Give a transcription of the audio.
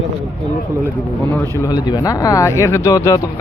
15-16 হলে দিব। 15-16 হলে দিবে না? এর যত।